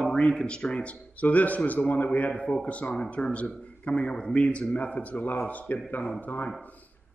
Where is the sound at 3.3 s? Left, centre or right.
Left.